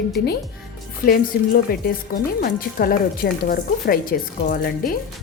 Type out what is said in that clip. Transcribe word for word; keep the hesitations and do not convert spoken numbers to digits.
వీటిని ఫ్లేమ్ సిమ్లో పెట్టేసుకొని మంచి కలర్ వచ్చేంత వరకు ఫ్రై చేసుకోవాలండి.